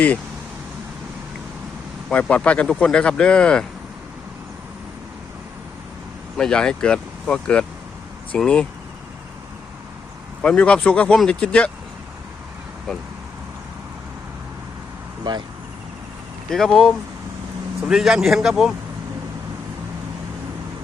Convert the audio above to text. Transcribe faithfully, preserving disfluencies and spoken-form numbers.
ขอให้ปลอดภัยกันทุกคนนะครับเด้อ ไม่อยากให้เกิดก็เกิด สิ่งนี้ ขอให้มีความสุขครับผมอย่าคิดเยอะ บาย ดีครับผม สวัสดียามเย็นครับผม